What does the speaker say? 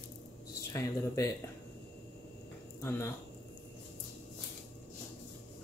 Just trying a little bit on the.